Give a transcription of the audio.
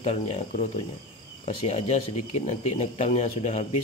Nektarnya, krotonya. Kasih aja sedikit, nanti nektarnya sudah habis.